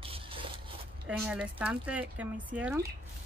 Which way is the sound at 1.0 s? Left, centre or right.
Centre.